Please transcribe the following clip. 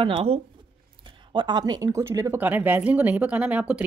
ना हो और आपने इनको चूल्हे पे पकाना है, वैसलीन को नहीं पकाना। मैं आपको।